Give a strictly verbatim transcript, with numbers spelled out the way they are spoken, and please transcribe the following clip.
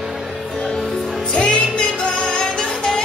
Take me by the hand.